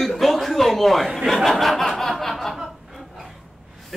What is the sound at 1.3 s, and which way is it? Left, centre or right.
Chuckle, centre.